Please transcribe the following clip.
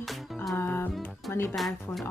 money back for an